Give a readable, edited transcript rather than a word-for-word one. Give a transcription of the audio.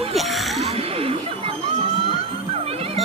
や。